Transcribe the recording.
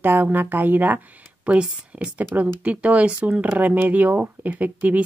Una caída, pues este productito es un remedio efectivísimo.